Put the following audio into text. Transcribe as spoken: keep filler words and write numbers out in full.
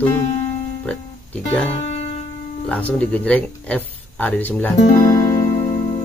Fret tiga, langsung digenjreng F A D sembilan.